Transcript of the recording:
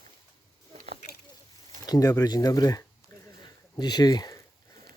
Dzień dobry, dzień dobry. Dzisiaj